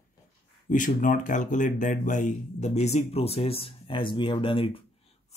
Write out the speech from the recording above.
We should not calculate that by the basic process as we have done it.